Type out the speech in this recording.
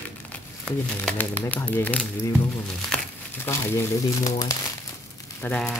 Tới giờ này mình mới có thời gian để mình review luôn mọi người, có thời gian để đi mua ấy. Ta-da.